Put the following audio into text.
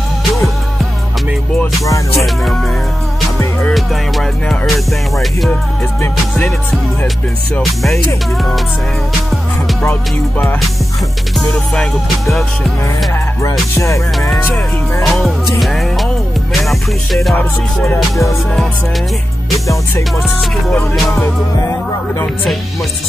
Do it. I mean, boys grinding right now, man. I mean, everything right now, everything right here that's been presented to you has been self-made, you know what I'm saying? Brought to you by Middle Finger Production, man. Rap Jack, man. He on, man. And I appreciate all the support out there, you know what I'm saying? It don't take much to support a young nigga, man. It don't take much to